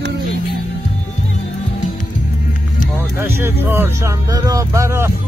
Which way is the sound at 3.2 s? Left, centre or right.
Centre.